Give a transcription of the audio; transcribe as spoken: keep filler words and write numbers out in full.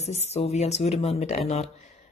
Ist so, wie als würde man mit einer